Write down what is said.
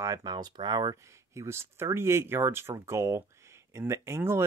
miles per hour. He was 38 yards from goal, and the angle